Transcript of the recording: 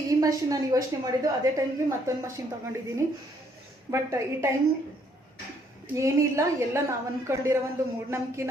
ಈ ಮಷಿನ್ ನಾನು ಯೋಚನೆ ಮಾಡಿದ್ದು ಅದೇ ಟೈಮ್ಗೆ ಮತ್ತೊಂದು ಮಷಿನ್ ತೊಗೊಂಡಿದ್ದೀನಿ. ಬಟ್ ಈ ಟೈಮ್ ಏನಿಲ್ಲ, ಎಲ್ಲ ನಾವು ಅಂದ್ಕೊಂಡಿರೋ ಒಂದು ಮೂಢನಂಬಿಕೆ.